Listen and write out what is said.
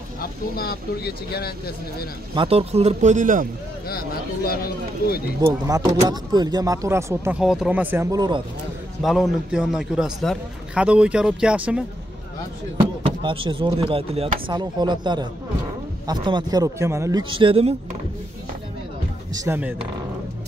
Avtodan avtogacha garantiyasini beramiz. Motor qildirib qo'ydinglarmi? Ha, motorlarini qilib qo'ydik. Bo'ldi, motorlar qilib qo'yilgan, motor расход dan xavotir olmasa ham bo'laveradi. Balonni bitta yondan ko'rasizlar. Ходовой коробка yaxshimi? Вообще zo'r. Вообще zo'r deb aytilyapti. Salon holatlari. Avtomat коробка mana, lyuk ishlaydimi? Ishlamaydi. Ishlamaydi.